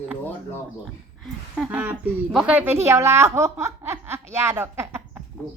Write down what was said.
รถลองเบิ่ง 5 ปี บ่เคยไปเที่ยวลาว ย่าดอก ลูก